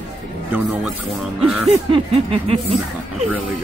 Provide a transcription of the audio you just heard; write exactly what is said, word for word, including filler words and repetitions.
Don't know what's going on there. No, really.